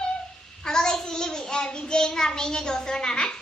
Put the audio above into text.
അപ്പൊ ഗൈസ്, ഇതിൽ വിജയ് എന്ന് പറഞ്ഞു കഴിഞ്ഞാൽ ജോസഫാണ്.